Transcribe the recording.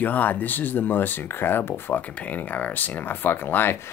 God, this is the most incredible fucking painting I've ever seen in my fucking life.